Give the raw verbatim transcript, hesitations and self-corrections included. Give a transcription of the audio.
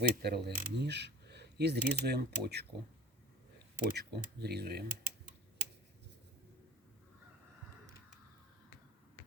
Витерли ніж і зрізуємо почку. Почку зрізуємо.